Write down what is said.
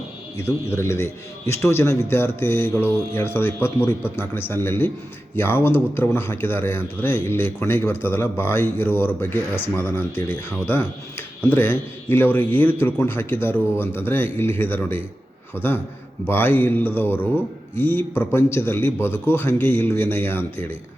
ಇದು ಇದರಲ್ಲಿದೆ. ಎಷ್ಟೋ ಜನ ವಿದ್ಯಾರ್ಥಿಗಳು 2023-24ನೇ ಸಾಲಿನಲ್ಲಿ ಯಾವೊಂದು ಉತ್ತರವನ್ನು ಹಾಕಿದ್ದಾರೆ ಅಂತಂದರೆ, ಇಲ್ಲಿ ಕೊನೆಗೆ ಬರ್ತದಲ್ಲ, ಬಾಯಿ ಇರುವವರ ಬಗ್ಗೆ ಅಸಮಾಧಾನ ಅಂತೇಳಿ, ಹೌದಾ? ಅಂದರೆ ಇಲ್ಲಿ ಅವರು ಏನು ತಿಳ್ಕೊಂಡು ಹಾಕಿದ್ದಾರೆ ಅಂತಂದರೆ, ಇಲ್ಲಿ ಹೇಳಿದ್ದಾರೆ ನೋಡಿ, ಹೌದಾ? ಬಾಯಿ ಇಲ್ಲದವರು ಈ ಪ್ರಪಂಚದಲ್ಲಿ ಬದುಕೋ ಹಾಗೆ ಇಲ್ವೇನಯ್ಯ ಅಂತೇಳಿ.